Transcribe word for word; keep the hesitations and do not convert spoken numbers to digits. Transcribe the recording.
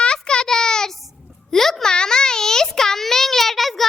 Ask others. Look, Mama is coming. Let us go.